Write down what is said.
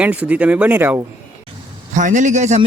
And સુધી તમે બની રહો. ફાઇનલી ગાઈસ, અમે.